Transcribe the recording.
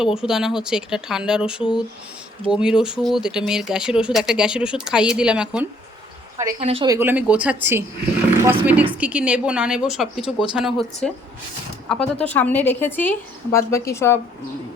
ওষুধ আনা হচ্ছে, একটা ঠান্ডার ওষুধ, বমির ওষুধ, এটা মেয়ের গ্যাসের ওষুধ, একটা গ্যাসের ওষুধ খাইয়ে দিলাম এখন। আর এখানে সব এগুলো আমি গোছাচ্ছি, কসমেটিক্স কী কী নেবো না নেবো সব কিছু গোছানো হচ্ছে। আপাতত সামনে রেখেছি, বাদ বাকি সব।